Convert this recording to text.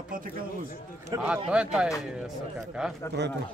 Патека да вози. А, тоа е тај сокак, а? Тоа е тоа.